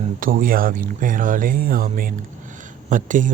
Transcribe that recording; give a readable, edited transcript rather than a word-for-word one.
தூய ஆவியின் பெயராலே ஆமேன். மத்தேயு.